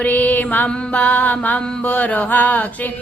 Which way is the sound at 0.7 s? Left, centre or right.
Left.